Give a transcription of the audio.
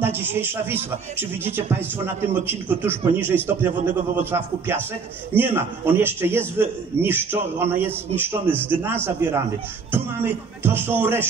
Dzisiejsza Wisła. Czy widzicie Państwo na tym odcinku tuż poniżej stopnia wodnego we Włocławku piasek? Nie ma. On jeszcze jest niszczony, ona jest niszczony, z dna zabierany. Tu mamy, to są resztki.